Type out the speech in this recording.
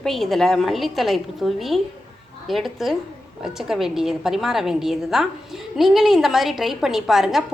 இப்போ இதில் மல்லித்தழை தூவி எடுத்து வச்சுக்க வேண்டியது, பரிமாற வேண்டியது தான். நீங்களும் இந்த மாதிரி ட்ரை பண்ணி பாருங்கள்.